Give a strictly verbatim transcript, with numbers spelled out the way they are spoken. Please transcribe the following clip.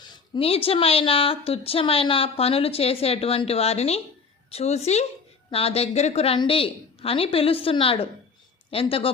నీచమైన, తుచ్చమైన పనులు చేసేటువంటి వారిని చూసి నా దగ్గరకు రండి అని పిలుస్తున్నాడు. ఎంత గొప్ప.